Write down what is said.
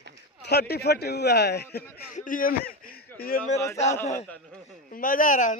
फटी फटी हुआ है। ये मेरे साथ है, मजा आ रहा है।